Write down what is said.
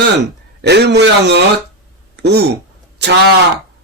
L 모양의 우, 자,